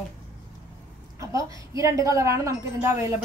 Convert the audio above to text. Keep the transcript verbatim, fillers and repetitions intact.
അപ്പോൾ ഈ രണ്ട് കളറാണ് നമുക്ക് ഇതിന്റെ അവൈലബിൾ.